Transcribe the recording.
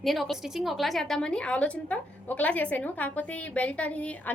నేను ఒక స్టిచ్చింగ్ ఒకలా చేద్దామని ఆలోచనతో ఒకలా చేశాను. కాకపోతే ఈ బెల్ట్ అని.